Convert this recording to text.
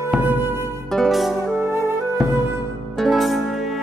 (no speech)